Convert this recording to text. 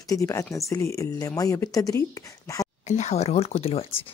تبتدي بقى تنزلي المية بالتدريج لحد اللي هوريه لكم دلوقتي.